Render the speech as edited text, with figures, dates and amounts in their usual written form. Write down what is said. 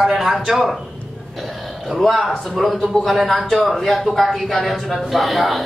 Kalian hancur. Keluar sebelum tubuh kalian hancur. Lihat tuh kaki kalian sudah terbakar.